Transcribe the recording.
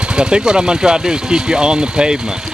I think what I'm going to try to do is keep you on the pavement.